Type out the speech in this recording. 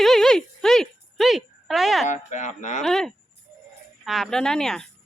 เฮ้ยเฮ้ยเฮ้ยเฮ้ยอะไรอ่ะ ไปอาบน้ำ เฮ้ยอาบแล้วนะเนี่ย